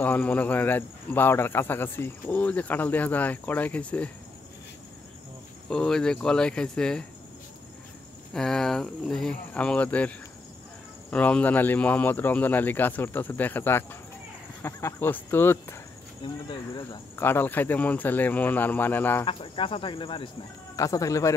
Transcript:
তখন মনে করেন রাত 12টার কাছাকাছি। ওই যে কাঁঠাল দেখা যায়, কড়াই খাইছে, ওই যে কলাই খাইছে। দেখি আমাদের রমজান আলী, মোহাম্মদ রমজান আলী গাছ উঠতেছে, দেখা যাক। প্রস্তুত। কাঁঠাল খাইতে মন চাইলে মন আর মানে না, কাঁচা থাকলে পারিস না, কাঁচা থাকলে পারি।